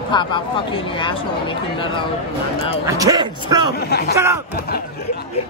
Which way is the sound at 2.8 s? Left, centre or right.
Centre.